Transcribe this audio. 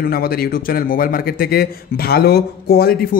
আমাদের YouTube channel mobile market থেকে ভালো কোয়ালিটি।